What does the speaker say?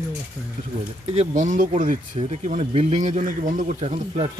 কিছু করে এই যে বন্ধ করে দিচ্ছে, এটা কি মানে বিল্ডিং এর জন্য কি বন্ধ করছে? এখন তো ফ্ল্যাট।